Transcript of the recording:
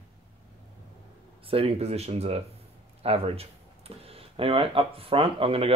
Seating positions are average. Anyway, up the front, I'm going to go.